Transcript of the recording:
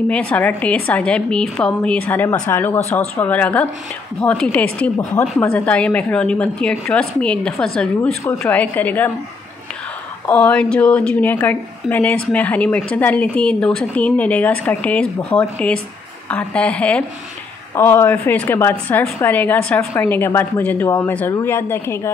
में सारा टेस्ट आ जाए बीफ और ये सारे मसालों का, सॉस वगैरह का। बहुत ही टेस्टी, बहुत मज़ेदार ये मैकरोनी बनती है। ट्रस्ट मी, एक दफ़ा ज़रूर इसको ट्राई करेगा। और जो जूनियर कट मैंने इसमें हरी मिर्च डाल ली थी, 2 से 3 ले लेगा, इसका टेस्ट बहुत टेस्ट आता है। और फिर इसके बाद सर्व करेगा। सर्व करने के बाद मुझे दुआओं में ज़रूर याद रखेगा।